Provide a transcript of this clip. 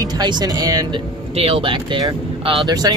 Tyson and Dale back there. They're setting